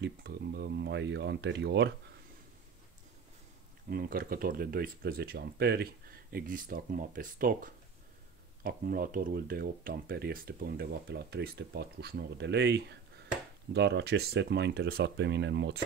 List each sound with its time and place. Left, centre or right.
0.0 s speech: right
3.9 s speech: right